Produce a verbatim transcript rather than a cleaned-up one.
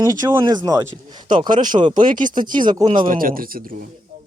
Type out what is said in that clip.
Нічого не значить. Так, хорошо, по якій статті законна Стаття вимога? тридцять два.